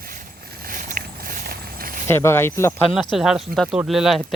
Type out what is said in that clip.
हे बघा, इथलं फणसचं झाडसुद्धा तोडलेलं आहे.